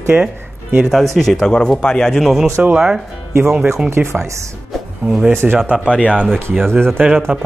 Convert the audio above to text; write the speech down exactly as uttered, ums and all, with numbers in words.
Quer e ele tá desse jeito. Agora eu vou parear de novo no celular e vamos ver como que ele faz. Vamos ver se já tá pareado aqui. Às vezes até já tá.